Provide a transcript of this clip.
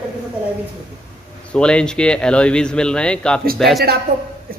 16 inch के alloy wheels मिल रहे हैं, काफ़ी बेस्ट। आपको।